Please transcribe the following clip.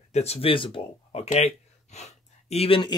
that's visible, okay? Even